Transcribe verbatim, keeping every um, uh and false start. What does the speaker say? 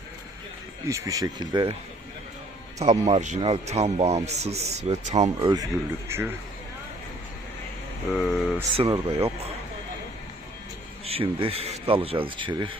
Hiçbir şekilde tam marjinal, tam bağımsız ve tam özgürlükçü. Ee, sınır da yok. Şimdi dalacağız içeri.